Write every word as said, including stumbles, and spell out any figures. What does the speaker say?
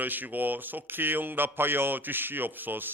들으시고 속히 응답하여 주시옵소서.